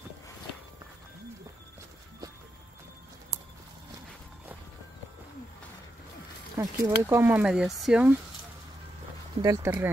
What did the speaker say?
Aquí voy como a mediación del terreno.